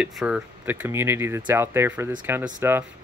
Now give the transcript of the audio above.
For the community that's out there for this kind of stuff.